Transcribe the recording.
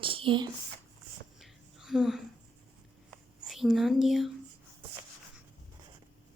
Türkiye. Sonra Finlandiya.